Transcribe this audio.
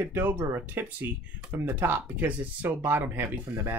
Tipped over or tipsy from the top because it's so bottom heavy from the back.